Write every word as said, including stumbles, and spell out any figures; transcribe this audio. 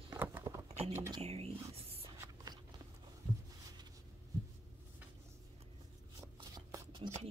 And an Aries. What can